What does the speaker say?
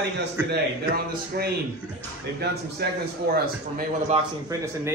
Us today. They're on the screen. They've done some segments for us for Mayweather Boxing Fitness and.